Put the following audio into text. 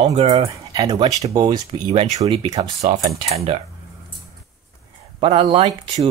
Longer, and the vegetables will eventually become soft and tender. But I like to